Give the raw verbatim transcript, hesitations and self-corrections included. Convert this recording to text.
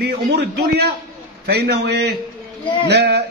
لأمور الدنيا فإنه إيه؟ لا.